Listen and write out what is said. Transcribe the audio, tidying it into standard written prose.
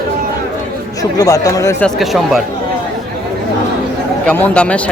শুক্রবার, তোমরা রয়েছে আজকে সোমবার। কেমন দামে?